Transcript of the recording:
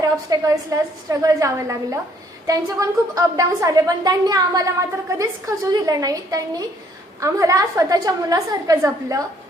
ऑब्स्टेकल्सला struggle जावं लागलं. त्यांचे पण खूप अप डाऊन्स आले, पण त्यांनी आम्हाला मात्र कधीच खचू दिलं नाही. त्यांनी आम्हाला स्वतःच्या मुलासारखं जपलं.